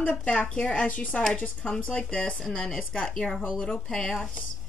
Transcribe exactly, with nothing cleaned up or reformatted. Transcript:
On the back here, as you saw, it just comes like this, and then it's got your whole little pass.